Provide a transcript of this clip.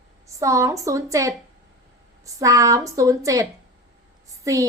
207 307 4